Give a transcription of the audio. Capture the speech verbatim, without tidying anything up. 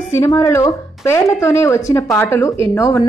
సినిమాలలో పేర్లతోనే వచ్చిన పాటలు ఎన్నో ఉన్నాయి.